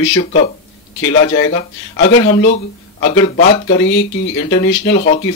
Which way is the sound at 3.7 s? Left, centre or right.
Left.